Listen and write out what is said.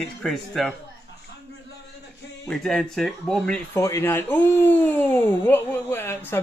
Quiz stuff. We're down to 1 minute 49. Ooh, what? So.